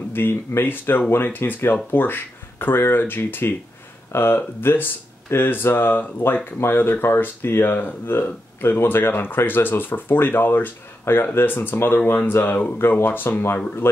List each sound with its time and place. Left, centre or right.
0.1 s speech: left